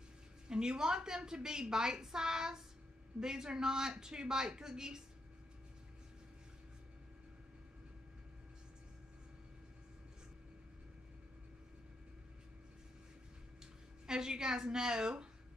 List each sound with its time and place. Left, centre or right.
0.5 s a woman's voice: centre
14.0 s a woman's voice: centre